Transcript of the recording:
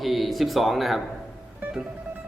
ที่ 12 นะครับ